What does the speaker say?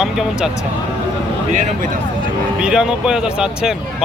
দাম কেমন চাচ্ছেন? 92 92,000 চাচ্ছেন।